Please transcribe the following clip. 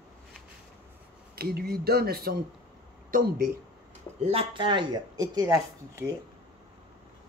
Qui lui donne son tombé. La taille est élastiquée.